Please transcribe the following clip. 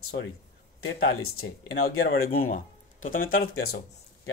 Sorry, 43 છે, એના 11 વડે ગુણવા, તો તમે તરત કહેશો કે.